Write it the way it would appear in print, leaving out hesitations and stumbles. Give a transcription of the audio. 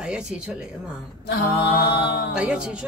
第一次出嚟啊嘛，第一次出。